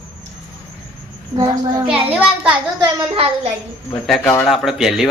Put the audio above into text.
પહેલી વાર ખાધું તો મને સારું લાગ્યું. બટાકાવાળા આપણે પહેલી.